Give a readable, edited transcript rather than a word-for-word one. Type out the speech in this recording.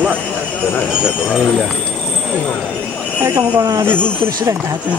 Ay, kamu kana di hukum presiden.